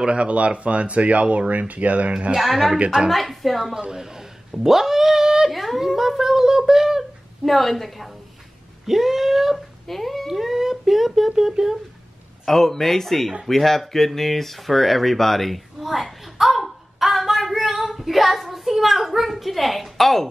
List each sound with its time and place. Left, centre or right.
0.0 s speech: right
2.3 s a woman's voice: centre
3.9 s speech: centre
7.4 s a woman's voice: centre
8.8 s cat: centre
9.8 s speech: centre
10.2 s speech: centre
12.4 s speech: centre